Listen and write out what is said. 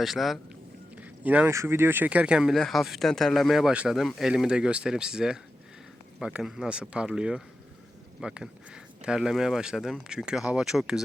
Arkadaşlar, inanın şu videoyu çekerken bile hafiften terlemeye başladım. Elimi de göstereyim size. Bakın nasıl parlıyor. Bakın terlemeye başladım. Çünkü hava çok güzel.